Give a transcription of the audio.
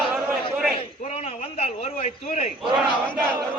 Corona வந்தால் வருவாய் துறை.